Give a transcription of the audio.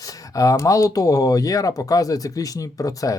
Мало того, Єра показує циклічні процеси.